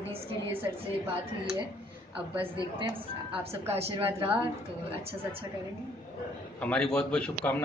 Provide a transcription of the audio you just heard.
के लिए सर से बात हुई है। अब बस देखते हैं, आप सबका आशीर्वाद रहा तो अच्छा से अच्छा करेंगे। हमारी बहुत बहुत शुभकामना।